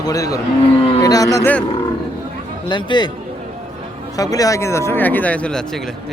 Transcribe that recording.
বডির গরু। এটা আপনাদের ল্যাম্পি সবগুলি হয় কিন্তু দর্শক একই জায়গায় চলে যাচ্ছে এগুলো।